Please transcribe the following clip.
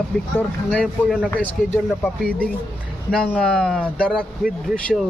Victor. Ngayon po yung naka-schedule na papiding ng Darak with Rachel.